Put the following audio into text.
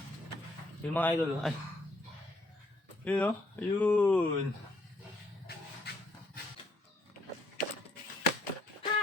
Yung mga idol, oh. Ay. Yun oh, ayun.